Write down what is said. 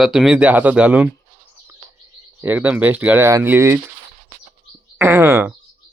तुम्हीच द्या हातात घालून. एकदम बेस्ट गाड्या आणली.